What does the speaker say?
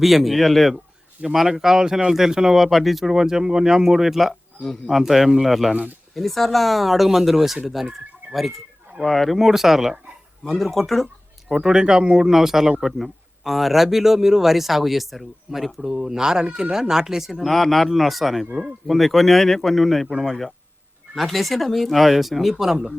బియ్యం ఇక లేదు. ఇక మనకు కావాల్సిన వాళ్ళు తెలిసిన వాళ్ళు పట్టించుడు కొంచెం కొన్ని అమ్ముడు ఇట్లా అంత ఏం లేదు అట్లా అన్నట్టు. ఎన్నిసార్లు అడుగు మందులు పోసిండ్రు దానికి వరికి? వారి 3 సార్లు. మందులు కొట్టుడు? కొట్టుడు ఇంకా 3-4 సార్లు కొట్టినాం. రబీలో మీరు వరి సాగు చేస్తారు. మరి ఇప్పుడు నారు అలికిండ్రా, నాట్లు వేసిండ్రా? నాట్లు నడుస్తాను ఇప్పుడు. కొన్ని కొన్ని అయినాయి, కొన్ని ఉన్నాయి ఇప్పుడు మళ్ళీ. నాట్లు వేసిండ్రా మీరు? వేసినాం. మీ పొలంలో?